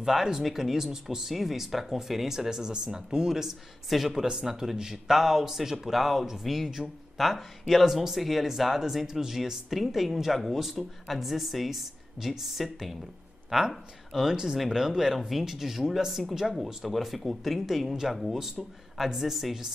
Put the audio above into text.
Vários mecanismos possíveis para a conferência dessas assinaturas, seja por assinatura digital, seja por áudio, vídeo, tá? E elas vão ser realizadas entre os dias 31 de agosto a 16 de setembro, tá? Antes, lembrando, eram 20 de julho a 5 de agosto, agora ficou 31 de agosto a 16 de